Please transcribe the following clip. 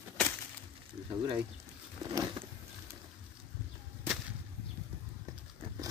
Thử đây.